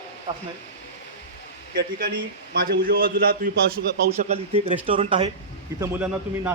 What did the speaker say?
असणार. या ठिकाणी माझ्या उजव्या बाजूला तुम्ही पाहू शकाल, इथे एक रेस्टॉरंट आहे. इथं मुलांना तुम्ही.